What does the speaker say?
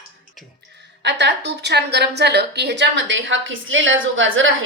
आता तूप छान गरम झालं की ह्याच्यामध्ये हा खिसलेला जो गाजर आहे.